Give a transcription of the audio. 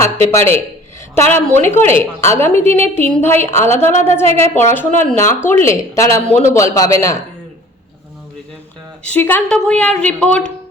থাকতে পারে। তারা মনে করে আগামী দিনে তিন ভাই আলাদা আলাদা জায়গায় পড়াশোনা না করলে তারা মনোবল পাবে না। শ্রীকান্ত ভূঁইয়ার রিপোর্ট।